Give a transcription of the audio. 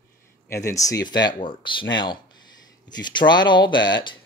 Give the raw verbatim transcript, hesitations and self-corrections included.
and then see if that works. Now, if you've tried all that